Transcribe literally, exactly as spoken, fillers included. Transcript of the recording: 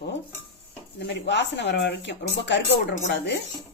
இந்த மாதிரி வாசனை வர வரைக்கும், ரொம்ப கருக விடுறக்கூடாது.